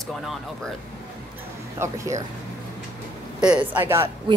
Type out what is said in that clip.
Going on over here is we